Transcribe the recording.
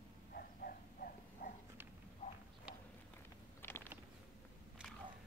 (no speech)